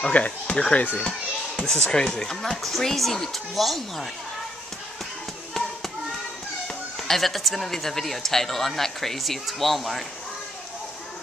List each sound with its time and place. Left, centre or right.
0.0 s speech: left; by 4.1 s centre
7.0 s speech: centre